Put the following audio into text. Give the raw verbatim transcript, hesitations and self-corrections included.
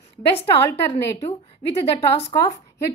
Best alternative with the task of.